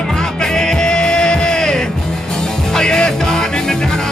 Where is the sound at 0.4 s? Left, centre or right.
Centre.